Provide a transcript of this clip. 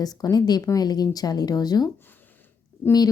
చేసుకొని దీపం వెలిగించాలి ఈరోజు. మీరు.